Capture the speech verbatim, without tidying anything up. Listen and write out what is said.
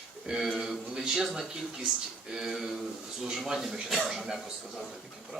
Е, Величезна кількість е, зловживання, якщо так можна м'яко сказати, таким правом.